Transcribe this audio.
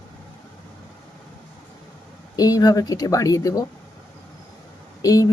এইভাবে কেটে বাড়িয়ে দেব। এই।